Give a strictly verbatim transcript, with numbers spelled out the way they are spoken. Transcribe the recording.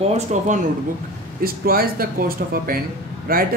Cost of a notebook is twice the cost of a pen. Writer.